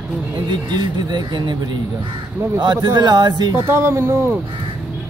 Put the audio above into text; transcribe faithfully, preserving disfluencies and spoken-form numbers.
ایہدی جلد دے کنے باریک آ۔ میں ویکھ۔ ہتھ تے لا سی۔ پتہ وا مینوں۔